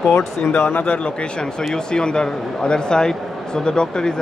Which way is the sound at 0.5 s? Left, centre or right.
Left.